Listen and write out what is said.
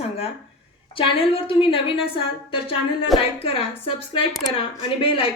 सांगा. चॅनलवर तुम्ही नवीन असाल तर चॅनलला लाईक करा, सबस्क्राईब करा आणि बेल.